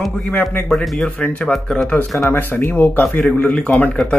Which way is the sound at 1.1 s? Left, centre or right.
Left.